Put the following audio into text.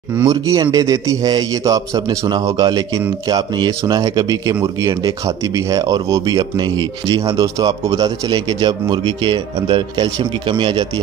मुर्गी अंडे देती है ये तो आप सब ने सुना होगा, लेकिन क्या आपने ये सुना है कभी कि मुर्गी अंडे खाती भी है और वो भी अपने ही? जी हाँ दोस्तों, आपको बताते चलें कि जब मुर्गी के अंदर कैल्शियम की कमी आ जाती।